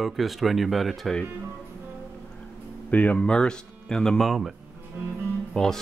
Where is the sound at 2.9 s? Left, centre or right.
Left.